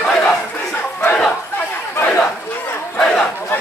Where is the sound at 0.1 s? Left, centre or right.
Centre.